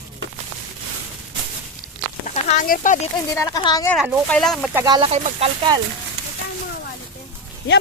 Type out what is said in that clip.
Nakahangir pa. Dito hindi na nakahangir. Halukay lang. Magtagal lang kayo magkalkal. Magkano mga wallet eh? Yan.